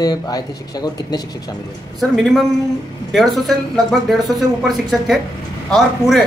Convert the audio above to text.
आए थे शिक्षक और कितने शिक्षक शामिल हुए? सर मिनिमम 150 से लगभग 150 से ऊपर शिक्षक थे और पूरे।